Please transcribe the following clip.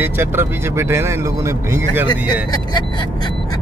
ये चट्टर पीछे बैठे हैं ना, इन लोगों ने भींग कर दी है।